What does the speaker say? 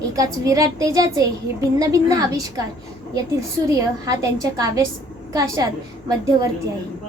एकाच विराट तेजाचे हे भिन्न भिन्न आविष्कार, यातील सूर्य हा त्यांच्या काव्याकाशात मध्यवर्ती आहे.